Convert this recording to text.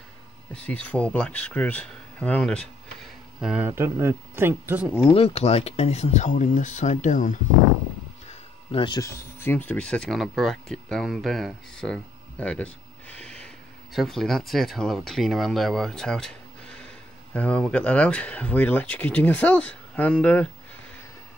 It's these four black screws around it. Don't know, think, doesn't look like anything's holding this side down. No, it just seems to be sitting on a bracket down there, so there it is. So hopefully that's it. I'll have a clean around there while it's out. We'll get that out, avoid electrocuting ourselves, and